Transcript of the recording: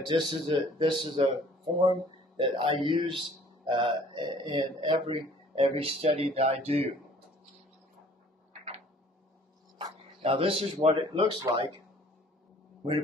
This is a form that I use in every study that I do. Now this is what it looks like when a